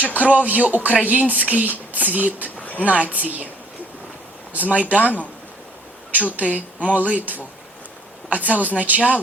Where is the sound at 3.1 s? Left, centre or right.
Right.